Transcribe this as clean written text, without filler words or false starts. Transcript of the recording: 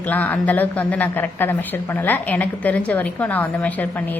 அந்தளவுக்கு வந்து நான் கரெக்டாக அதை மெஷர் பண்ணலை. எனக்கு தெரிஞ்ச வரைக்கும் நான் வந்து மெஷர் பண்ணி.